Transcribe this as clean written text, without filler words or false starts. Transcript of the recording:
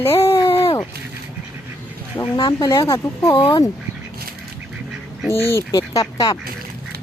แล้ว ลงน้ำไปแล้วค่ะทุกคน นี่เป็ดกลับกลับ